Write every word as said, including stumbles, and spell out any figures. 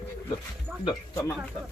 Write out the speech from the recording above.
Dur. Dur. Tamam tamam.